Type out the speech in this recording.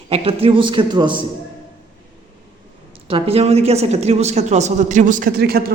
একটা ত্রিভুজ ক্ষেত্র আছে। ট্রাপিজিয়ামের মধ্যে কি আছে? একটা ত্রিভুজ ক্ষেত্র আছে, অর্থাৎ ত্রিভুজ ক্ষেত্রের ক্ষেত্র।